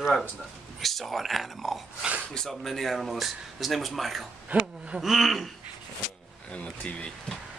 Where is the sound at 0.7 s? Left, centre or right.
Centre.